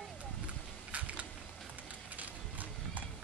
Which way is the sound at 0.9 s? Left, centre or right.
Right.